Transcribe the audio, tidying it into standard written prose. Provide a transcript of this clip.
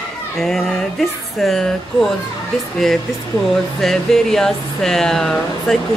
This cause various psychological.